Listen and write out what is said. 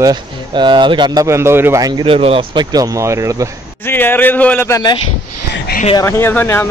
അത് കണ്ടപ്പോൾ എന്തോ ഒരു ഭയങ്കര ഒരു റെസ്പെക്റ്റ് വന്നു അവരുടെ അടുത്ത്. കയറിയതുപോലെ തന്നെ ഇറങ്ങിയത് ഞാൻ.